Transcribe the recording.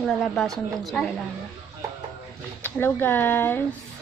Lalabasan din sila lalo. Hello guys!